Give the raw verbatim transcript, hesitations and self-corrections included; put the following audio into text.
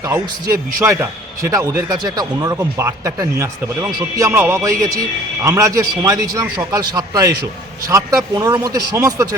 Scouts যে বিষয়টা, সেটা ওদের কাছে একটা অন্যরকম বার্তা একটা নিয়ে আসতে পারে। এবং সত্যি আমরা অবাক হয়ে গেছি। আমরা যে সময় দিয়েছিলাম সকাল সাতটায় এসো, সাতটা পনেরোর মধ্যে সমস্ত ছেলে।